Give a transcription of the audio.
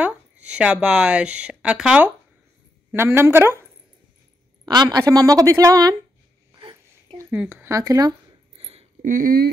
शाबाश। खाओ, नम नम करो आम। अच्छा मम्मा को भी खिलाओ आम। हाँ खिलाओ।